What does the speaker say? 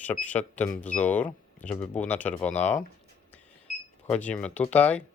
Jeszcze przed tym wzór, żeby był na czerwono. Wchodzimy tutaj.